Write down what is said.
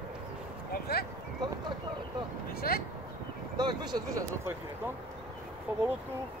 Dobrze? Tak. Wyszedł? Tak, wyszedł za twoich minut, no. Powolutku.